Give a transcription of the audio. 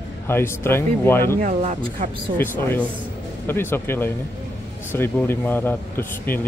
High strength wild large capsule fish oil. Tapi it's okay lah ini. 1500 ml.